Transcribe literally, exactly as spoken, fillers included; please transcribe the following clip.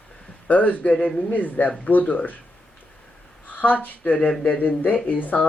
Öz görevimiz de budur. Haç dönemlerinde insan